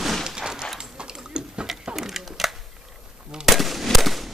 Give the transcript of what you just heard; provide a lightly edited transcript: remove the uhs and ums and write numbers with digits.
No.